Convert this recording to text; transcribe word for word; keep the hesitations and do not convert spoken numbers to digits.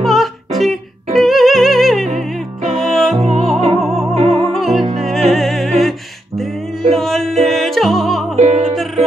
Magiche parole della leggiadra.